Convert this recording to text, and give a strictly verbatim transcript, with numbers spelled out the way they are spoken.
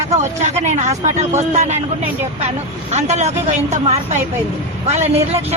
వచ్చాక నేను హాస్పిటల్కి వస్తానని కూడా నేను చెప్పాను. అంతలోకి ఇగో ఇంత మార్పు అయిపోయింది. వాళ్ళ నిర్లక్ష్యం.